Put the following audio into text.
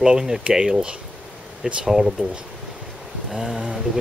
Blowing a gale. It's horrible. The